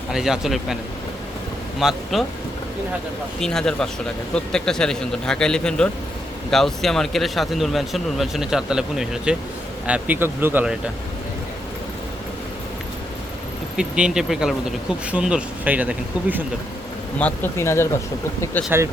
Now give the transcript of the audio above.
আর এই যে আঁচলের প্যানেল, মাত্র 3500 টাকা। প্রত্যেকটা শাড়ি সুন্দর। ঢাকা এলিফেন্ট রোড, গাউসিয়া মার্কেটের সাথে নূর ম্যানশন, নূর ম্যানশনের চারতলা পূর্ণিমা। হচ্ছে peacock blue colour, এটা গ্রিন টাইপের কালার বলতে খুব সুন্দর শাড়িটা দেখেন, খুবই সুন্দর, মাত্র 3500। প্রত্যেকটা শাড়ির।